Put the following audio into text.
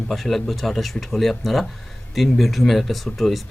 পাশে লাগবে হচ্ছে 28 ফিট হলে আপনারা 3 বেডরুমের একটা ছোট্ট।